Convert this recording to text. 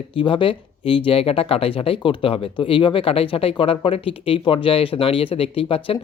কিভাবে এই জায়গাটা কাটাই ছাঁটাই করতে হবে। তো এইভাবে কাটাই ছাঁটাই করার পরে ঠিক এই পর্যায়ে এসে দাঁড়িয়েছে, দেখতেই পাচ্ছেন।